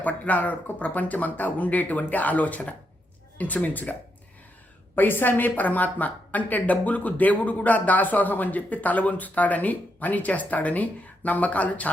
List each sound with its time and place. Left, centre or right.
0.0 s a woman's voice: left
4.9 s a woman's voice: left